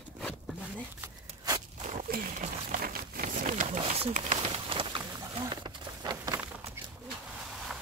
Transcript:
남았네. 예, 쓰고 있는 것은 여기다가 주고요.